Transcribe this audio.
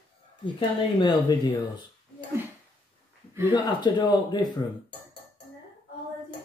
You can email videos. Yeah. You don't have to do all different. No, all I do.